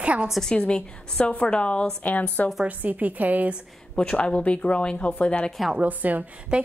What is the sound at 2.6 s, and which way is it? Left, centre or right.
Speech, right.